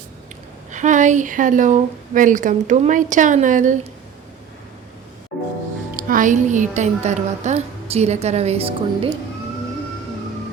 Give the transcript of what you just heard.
Hi, hello, welcome to my channel. Oil heat అయిన తర్వాత జీలకర్ర వేసుకోండి.